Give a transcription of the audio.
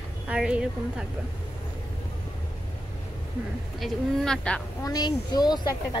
আর এরকম থাকবে। এই যে উন্নাটা অনেক জোস একটা।